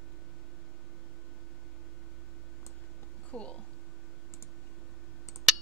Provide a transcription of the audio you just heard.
Cool.